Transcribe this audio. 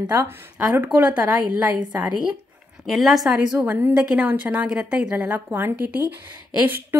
ಅಂತ ಹರಡ್ಕೊಳ್ಳೋ ಥರ ಇಲ್ಲ ಈ ಸ್ಯಾರಿ. ಎಲ್ಲ ಸ್ಯಾರೀಸು ಒಂದಕ್ಕಿಂತ ಒಂದು ಚೆನ್ನಾಗಿರುತ್ತೆ. ಇದರಲ್ಲೆಲ್ಲ ಕ್ವಾಂಟಿಟಿ ಎಷ್ಟು.